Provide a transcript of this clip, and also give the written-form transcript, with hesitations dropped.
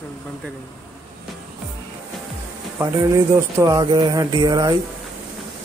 बनते रहिए। फाइनली दोस्तों आ गए हैं DRI।